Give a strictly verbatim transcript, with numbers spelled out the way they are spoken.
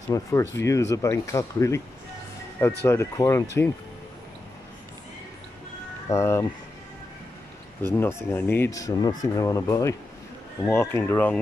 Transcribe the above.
It's my first views of Bangkok, really, outside of quarantine. Um, there's nothing I need, so nothing I want to buy. I'm walking the wrong